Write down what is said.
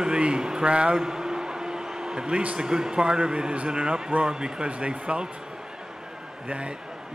The crowd, at least a good part of it, is in an uproar because they felt that